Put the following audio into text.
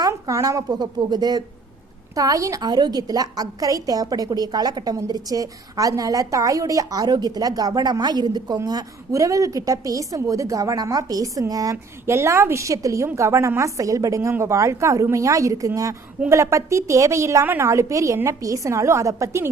காணாம போக போகுது. தாயின் ஆரோக்கியத்துல அக்கறை தேவைப்படக்கூடிய காலகட்டம் வந்துருச்சு. அதனால தாயுடைய ஆரோக்கியத்துல கவனமா இருந்துக்கோங்க. உறவுகள் கிட்ட பேசும்போது கவனமா பேசுங்க. எல்லா விஷயத்திலையும் கவனமா செயல்படுங்க. உங்க வாழ்க்கை அருமையா இருக்குங்க. உங்களை பத்தி தேவையில்லாம 4 பேர் என்ன பேசினாலும் அதை பத்தி.